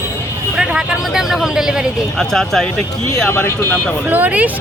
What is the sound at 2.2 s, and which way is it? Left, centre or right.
Speech, centre.